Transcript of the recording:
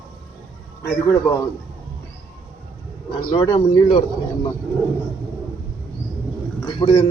అది కూడా బాగుంది. నాకు నోట నీళ్ళు పడుతుంది అమ్మ. ఇప్పుడు.